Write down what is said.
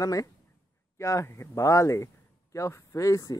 में क्या है, बाल है, क्या फेस है।